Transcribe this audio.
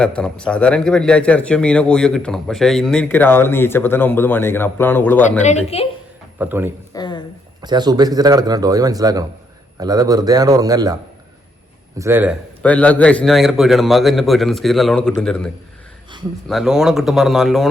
എത്തണം. സാധാരണ എനിക്ക് വെള്ളിയാഴ്ച ഇറച്ചിയോ മീനോ കോഴിയോ കിട്ടണം. പക്ഷേ ഇന്ന് എനിക്ക് രാവിലെ നീച്ചപ്പോൾ തന്നെ 9 മണിയാക്കണം. അപ്പോഴാണ് ഓള് പറഞ്ഞത് 10 മണി. പക്ഷെ ആ സുബൈ കിച്ചിട്ടാ കിടക്കണം കേട്ടോ, അത് മനസ്സിലാക്കണം. അല്ലാതെ വെറുതെ അങ്ങോട്ട് ഉറങ്ങല്ല, മനസ്സിലായില്ലേ? ഇപ്പൊ എല്ലാവർക്കും കഴിച്ചു ഭയങ്കര പേടിയാണ്. ഉമ്മാക്ക് എന്നെ പേടിയാണ്. നിസ്കരിച്ചാൽ നല്ലോണം കിട്ടും തരുന്നത്, നല്ലോണം കിട്ടും പറഞ്ഞു, നല്ലോണം.